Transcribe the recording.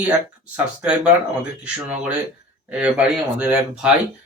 এক সাবস্ক্রাইবার, আমাদের কৃষ্ণনগরে বাড়ি, আমাদের এক ভাই।